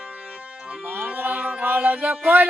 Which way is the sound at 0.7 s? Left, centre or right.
Right.